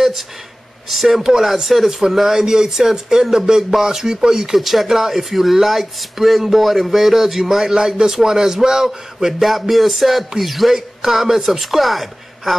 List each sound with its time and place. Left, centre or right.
0.8 s a man's voice: centre
4.6 s a man's voice: centre